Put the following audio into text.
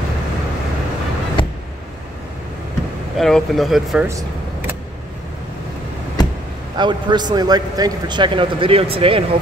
Gotta open the hood first. I would personally like to thank you for checking out the video today and hope